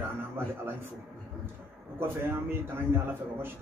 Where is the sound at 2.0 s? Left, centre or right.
Right.